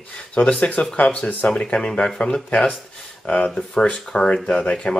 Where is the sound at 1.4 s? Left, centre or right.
Centre.